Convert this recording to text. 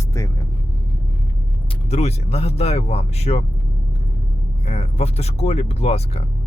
Частини. Друзі, нагадаю вам, що в автошколі, будь ласка,